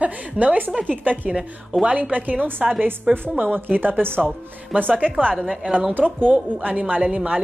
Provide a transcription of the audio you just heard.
Não esse daqui que tá aqui, né? O Alien, pra quem não sabe, é esse perfumão aqui, tá, pessoal? Mas só que é claro, né? Ela não trocou o Animale Animale.